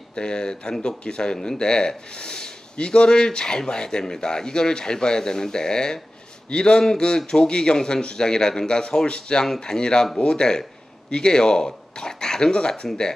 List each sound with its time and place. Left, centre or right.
0.1 s speech: left